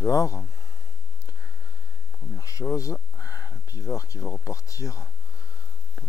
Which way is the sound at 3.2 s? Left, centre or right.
Left.